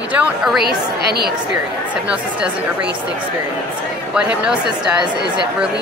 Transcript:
You don't erase any experience. Hypnosis doesn't erase the experience. What hypnosis does is it